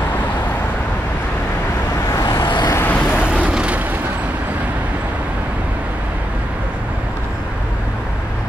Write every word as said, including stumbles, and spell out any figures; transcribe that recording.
(no speech)